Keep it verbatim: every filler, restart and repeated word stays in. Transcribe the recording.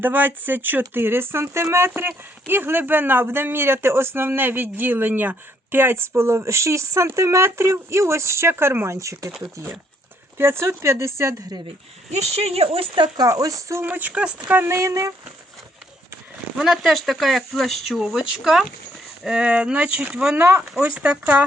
двадцять чотири сантиметри. І глибина, будемо міряти основне відділення п'ять з половиною, шість сантиметрів. І ось ще карманчики тут є. п'ятсот п'ятдесят гривень. І ще є ось така ось сумочка з тканини. Вона теж така, як плащовочка. Е, значить, вона ось така.